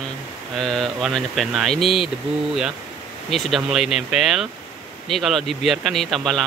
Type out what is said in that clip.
warnanya plain. Nah, ini debu ya. Ini sudah mulai nempel. Ini kalau dibiarkan ini tambah